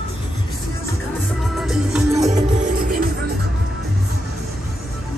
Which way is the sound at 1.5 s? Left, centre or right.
Centre.